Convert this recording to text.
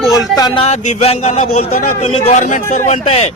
बोलताना, दिव्यांगांना बोलताना तुम्ही गव्हर्नमेंट सर्वंट आहे.